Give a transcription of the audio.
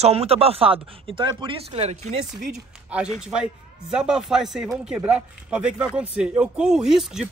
Som muito abafado. Então é por isso, galera, que nesse vídeo a gente vai desabafar isso aí, vamos quebrar pra ver o que vai acontecer. Eu corro o risco de